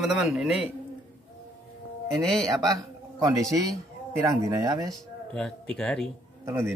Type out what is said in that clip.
Teman-teman, ini apa kondisi pirang dina ya, Mas? 2-3 hari. 3 dina.